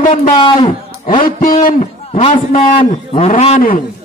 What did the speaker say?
By 18, first man running.